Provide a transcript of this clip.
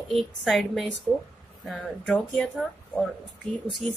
एक साइड में इसको ड्रॉ किया था और उसकी उसी।